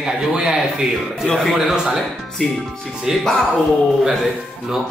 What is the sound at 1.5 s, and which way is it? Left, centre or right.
Speech, centre.